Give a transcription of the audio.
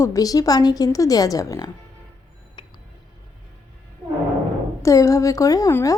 খুব বেশি পানি কিন্তু দেয়া যাবে না। তো এভাবে করে আমরা